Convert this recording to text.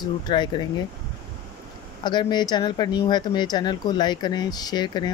ज़रूर ट्राई करेंगे। अगर मेरे चैनल पर न्यू है तो मेरे चैनल को लाइक करें, शेयर करें।